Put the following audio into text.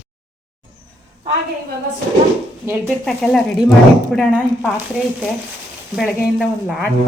ಹಾಗೆ ಇವಾಗ ಸ್ವಲ್ಪ ಎಳ್ಬಿರ್ತಕ್ಕೆಲ್ಲ ರೆಡಿ ಮಾಡಿ ಇಟ್ಬಿಡೋಣ. ಈ ಪಾತ್ರೆ ಐತೆ, ಬೆಳಗ್ಗೆಯಿಂದ ಒಂದು ಲಾಟ್.